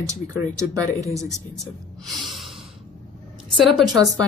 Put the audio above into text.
To be corrected, but it is expensive. Set up a trust fund.